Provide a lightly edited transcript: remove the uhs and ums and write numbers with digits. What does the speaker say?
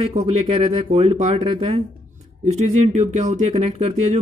Cochlea क्या रहता है, कॉइल्ड पार्ट रहता है। यूस्टेशियन ट्यूब क्या होती है, कनेक्ट करती है जो।